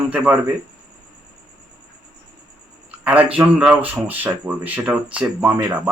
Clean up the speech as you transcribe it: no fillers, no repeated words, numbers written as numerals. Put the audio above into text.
জানতে পারবে, আর একজনরাও সমস্যায় পড়বে, সেটা হচ্ছে বামেরা।